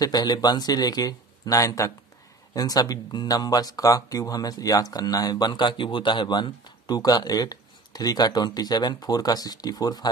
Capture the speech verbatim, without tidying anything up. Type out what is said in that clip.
पहले वन से लेके नाइन तक इन सभी नंबर्स का क्यूब हमें याद करना है। वन का क्यूब होता है वन, टू का एट, थ्री का twenty seven, four का सिक्सटी फोर,